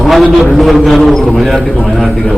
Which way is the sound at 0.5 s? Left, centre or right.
Centre.